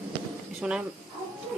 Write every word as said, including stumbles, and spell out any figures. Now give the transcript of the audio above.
Es una.